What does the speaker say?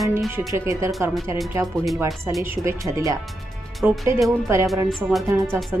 यांनी शिक्षकेतर कर्मचाऱ्यांच्या पुढील वाटचालीस शुभेच्छा दिल्या. रोपटे देऊन पर्यावरण संवर्धनाचा.